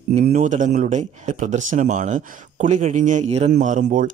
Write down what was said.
നിമ്നോദടങ്ങളുടെ പ്രദർശനമാണ് കുളി കഴിഞ്ഞ് ഈറൻ മാറുമ്പോൾ.